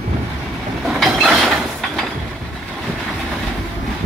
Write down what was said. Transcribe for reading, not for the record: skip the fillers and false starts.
(no speech)